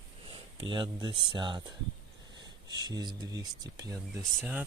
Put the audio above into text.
50. 6250.